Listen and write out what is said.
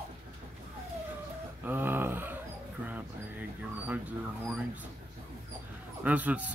Crap, I hate giving hugs in the mornings. That's what's